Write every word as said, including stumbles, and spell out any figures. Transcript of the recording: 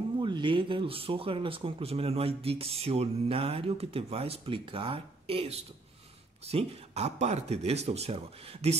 Llega el Zohar a las conclusiones? No hay diccionario que te va a explicar esto. ¿Sí? Aparte de esto, observa. Dice.